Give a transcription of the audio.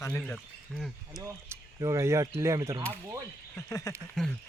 हे बघा, ही हटली आहे मित्रांनो.